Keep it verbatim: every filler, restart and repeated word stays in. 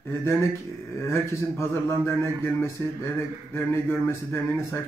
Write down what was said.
E, dernek, herkesin pazarların derneğe gelmesi, dernek, Derneği görmesi, derneğine sahip.